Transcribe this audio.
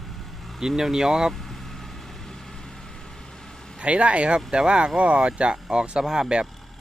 ดินเหนียวๆครับ ไถได้ครับ แต่ว่าก็จะออกสภาพแบบ